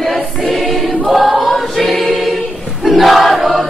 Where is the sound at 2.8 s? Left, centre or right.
Centre.